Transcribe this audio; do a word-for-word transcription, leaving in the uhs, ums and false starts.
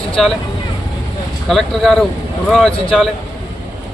ఆలోచించాలి, కలెక్టర్ గారు పునరాలోచించాలి.